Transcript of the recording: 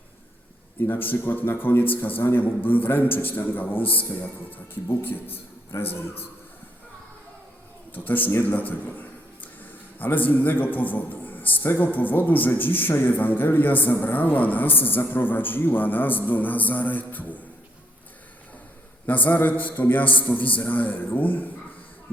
I na przykład na koniec kazania mógłbym wręczyć tę gałązkę jako taki bukiet, prezent. To też nie dlatego, ale z innego powodu. Z tego powodu, że dzisiaj Ewangelia zabrała nas, zaprowadziła nas do Nazaretu. Nazaret to miasto w Izraelu.